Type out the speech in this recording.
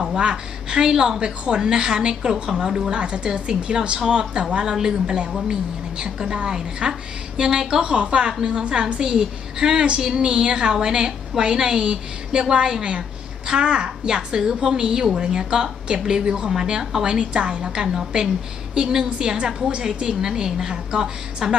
ว่าให้ลองไปค้นนะคะในกลุ่มของเราดูเราอาจจะเจอสิ่งที่เราชอบ แต่ว่าเราลืมไปแล้วว่ามีอะไรเงี้ยก็ได้นะคะ ยังไงก็ขอฝาก 1 2 3 4 5 ชิ้นนี้นะคะ ไว้ในเรียกว่ายังไงอะถ้าอยากซื้อพวกนี้อยู่อะไรเงี้ยก็เก็บรีวิวของมันเนี่ยเอาไว้ในใจแล้วกันเนาะเป็นอีกหนึ่งเสียงจากผู้ใช้จริงนั่นเองนะคะ ก็สำหรับ